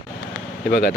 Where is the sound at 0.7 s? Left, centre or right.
Left.